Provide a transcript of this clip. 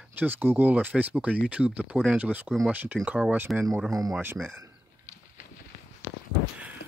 Just Google or Facebook or YouTube the Port Angeles, Sequim, Washington Car Wash Man, Motorhome Wash Man.